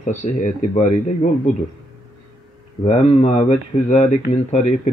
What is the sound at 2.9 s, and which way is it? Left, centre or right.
Speech, centre.